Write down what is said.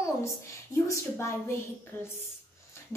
Horns used by vehicles.